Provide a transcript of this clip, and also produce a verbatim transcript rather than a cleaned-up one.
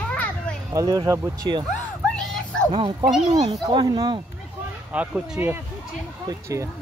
Olha o jabuti, ó. Olha isso! Não, não corre não, não corre não. A cutia. Cutia.